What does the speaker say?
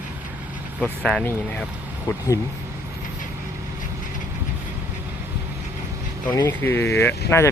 รถสานีนะครับ ขุดหิน ตรงนี้คือน่าจะ